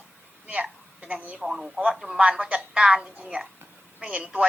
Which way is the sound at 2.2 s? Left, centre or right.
Right.